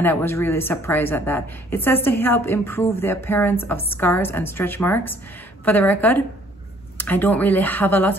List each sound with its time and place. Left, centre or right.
0.0 s a woman's voice: centre